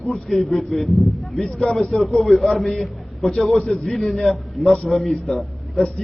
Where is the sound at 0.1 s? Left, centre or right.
Centre.